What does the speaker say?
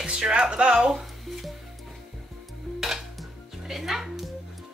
Mixture out the bowl. Put it in there.